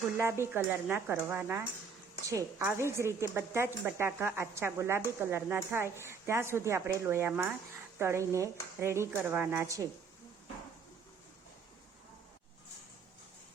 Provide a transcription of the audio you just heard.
ગુલાબી કલરના કરવાના છે. આવી જ રીતે બધા જ બટાકા આછા ગુલાબી કલરના થાય ત્યાં સુધી આપણે લોયામાં તળીને રેડી કરવાના છે.